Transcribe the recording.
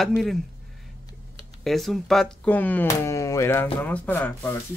Miren, es un pad como, era nada más para ver si